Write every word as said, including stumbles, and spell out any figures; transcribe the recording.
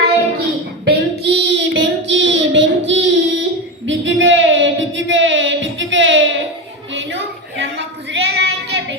ಲಾಯಕ್ಕಿ ಬೆಂಕಿ, ಬೆಂಕಿ, ಬೆಂಕಿ ಬಿದ್ದಿದೆ, ಬಿದ್ದಿದೆ, ಬಿದ್ದಿದೆ. ಏನು, ನಮ್ಮ ಕುದುರೆ ಲಾಯಕ್ಕೆ?